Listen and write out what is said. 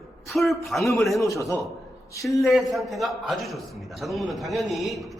풀 방음을 해놓으셔서 실내 상태가 아주 좋습니다. 자동문은 당연히